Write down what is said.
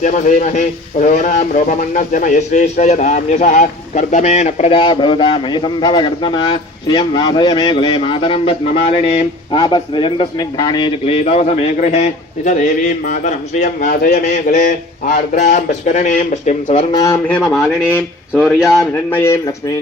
ధీమహి పశూనాం రూపమన్నస్య మయి శ్రీశ్రయతాం యశః కర్దమేన ప్రజా భూతా మయి సంభవ కర్దమ శ్రియం వాసయ మే కులే మాతరం పద్మమాలినీం ఆపశ్రయంత స్నిగ్ధాని చ క్లీదౌ సమే గృహే నిజ దేవీం మాతరం శ్రియం వాసయ మే కులే ఆర్ద్రాం పుష్కరణీం పుష్టిం సువర్ణాం హేమమాలినీం సూర్యాం హిరణ్మయీం లక్ష్మీం.